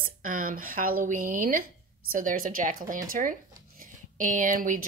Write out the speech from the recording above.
Halloween. So there's a jack-o'-lantern. And we